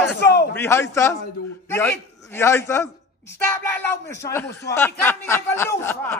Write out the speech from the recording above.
So. Wie heißt das? Wie heißt das? Staplererlaubnisschein musst du haben. Ich kann nicht einfach losfahren.